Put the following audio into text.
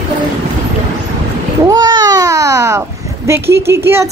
Wow, দেখি কি কি আছে।